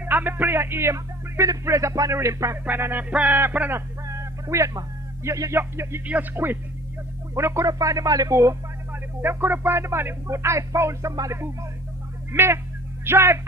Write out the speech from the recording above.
And me play him, Philip Fraser upon the rhythm. Wait, man. You squid. You couldn't find the Malibu. Them couldn't find the Malibu, but I found some Malibus. Me drive.